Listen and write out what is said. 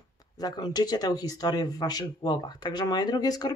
Zakończycie tę historię w waszych głowach. Także moje drogie skorpiony,